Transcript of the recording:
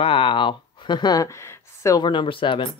Wow. Silver number 7.